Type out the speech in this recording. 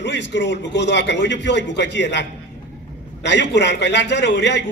Lui scroll because wa kaŋ wec piɔ̈ɔ̈c buk kɔc cï ye lat. Na yökku raan kɔc lat tɛ̈rë ɣo riäc.